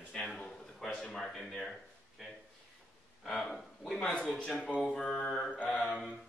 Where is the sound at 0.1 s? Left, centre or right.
Centre.